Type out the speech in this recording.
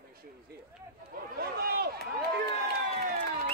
Make sure he's here.